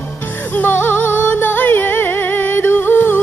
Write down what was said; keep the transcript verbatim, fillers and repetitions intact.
无奈的女。